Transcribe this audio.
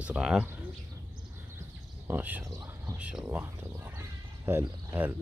المزرعة. ما شاء الله ما شاء الله تبارك. هلا هلا.